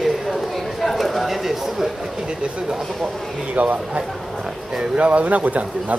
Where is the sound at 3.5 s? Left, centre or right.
Right.